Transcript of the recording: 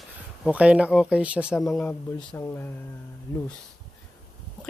Okay na okay siya sa mga bulsang loose. Okay.